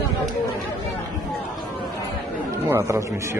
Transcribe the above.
Una trasmissione.